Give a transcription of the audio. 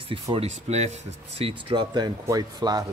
60-40 split, the seats drop down quite flat.